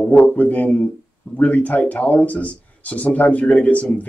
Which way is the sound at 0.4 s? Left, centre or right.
Left.